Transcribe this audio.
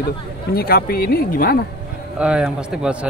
Menyikapi ini gimana? Yang pasti buat saya.